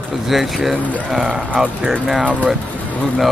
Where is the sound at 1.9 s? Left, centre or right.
Centre.